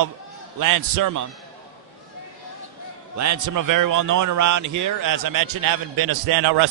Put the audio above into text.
Lance Surma. Lance Surma, very well known around here, as I mentioned, having been a standout wrestler.